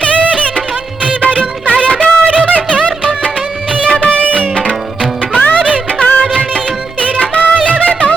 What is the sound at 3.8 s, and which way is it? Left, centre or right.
Music, left.